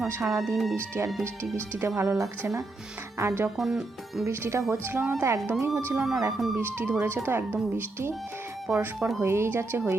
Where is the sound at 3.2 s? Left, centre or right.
Right.